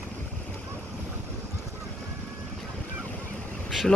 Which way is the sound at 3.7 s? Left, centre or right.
Centre.